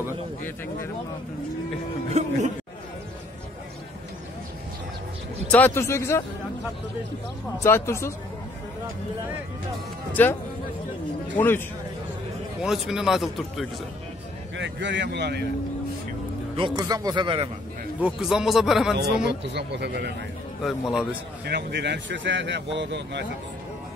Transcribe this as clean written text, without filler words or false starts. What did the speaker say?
Necha aytib tursiz o'kiza? Necha aytib tursiz? Necha? 13. 13 mingdan aytilib turibdi o'kiza. Yine göreyim bularni yine. 9'dan bo'lsa beraman. 9dan bo'lsa beraman deysizmi? 9'dan bo'lsa beraman. Ey, молодец. Yine bu deylan sen bo'ladi.